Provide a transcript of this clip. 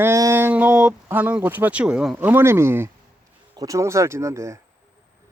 병행농업 하는 고추밭이고요. 어머님이 고추 농사를 짓는데.